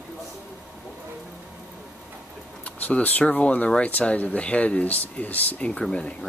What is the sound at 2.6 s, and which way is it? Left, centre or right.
Speech, left.